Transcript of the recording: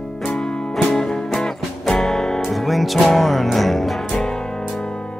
With wing torn and